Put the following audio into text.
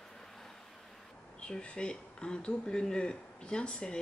Je fais un double nœud bien serré.